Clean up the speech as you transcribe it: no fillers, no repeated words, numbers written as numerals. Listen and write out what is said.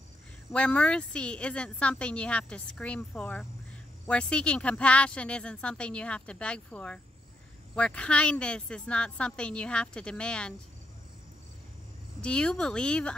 Where mercy isn't something you have to scream for. Where seeking compassion isn't something you have to beg for. Where kindness is not something you have to demand. Do you believe